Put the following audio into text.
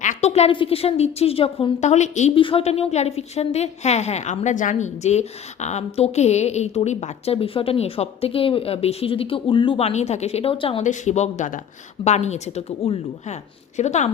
এত ক্ল্যারিফিকেশান দিচ্ছিস যখন, তাহলে এই বিষয়টা নিয়েও ক্ল্যারিফিকেশান দে। হ্যাঁ হ্যাঁ, আমরা জানি যে তোকে এই তোর এই বাচ্চার বিষয়টা নিয়ে সবথেকে বেশি যদি কেউ উল্লু বানিয়ে থাকে সেটা হচ্ছে আমাদের সেবক দাদা বানিয়েছে তোকে উল্লু। হ্যাঁ, সেটা তো।